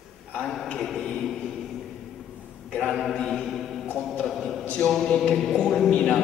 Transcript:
Anche di grandi contraddizioni che culminano.